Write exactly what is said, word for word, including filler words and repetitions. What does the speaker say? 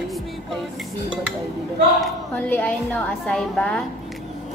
I see, but I didn't. Only I know Asaiba.